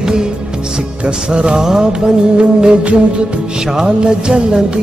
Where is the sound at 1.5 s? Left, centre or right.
Right.